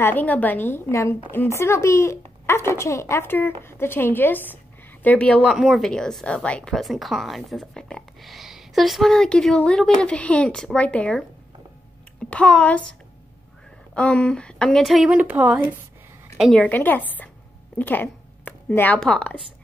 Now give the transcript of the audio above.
Having a bunny. Now, and soon it'll be after the changes, there'll be a lot more videos of like pros and cons and stuff like that. So I just want to give you a little bit of a hint right there. Pause. I'm gonna tell you when to pause, and you're gonna guess. Okay. Now pause.